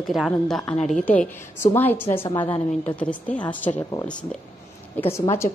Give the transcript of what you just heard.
రానుందా అని అడిగితే సుమా ఇచ్చిన సమాధానం ఏంటో తెలిస్తే ఆశ్చర్యపోవలసిందే. ఇక సుమా.